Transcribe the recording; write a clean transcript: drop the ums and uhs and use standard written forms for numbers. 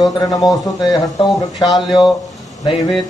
नमोस्तुते हस्तौ वृक्षाल्यो नैवेद्य।